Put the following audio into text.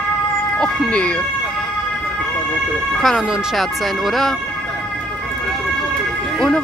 Och nee. Kann doch nur ein Scherz sein, oder? Ohne